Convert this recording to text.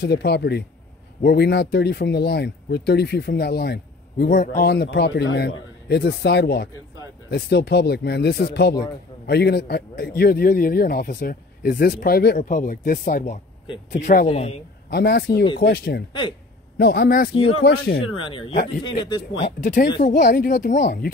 To the property. Were we not 30 from the line? We're 30 feet from that line. We weren't on the property, man. It's a sidewalk. It's still public, man. This is public. Are you gonna? You're an officer. Is this private or public? This sidewalk to travel on. I'm asking you a question. Hey. No, I'm asking you a question. Shit around here. You're detained at this point. Detained for what? I didn't do nothing wrong. You